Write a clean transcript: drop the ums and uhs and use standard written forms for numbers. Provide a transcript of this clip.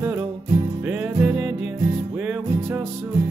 Little feathered Indians where we tussle.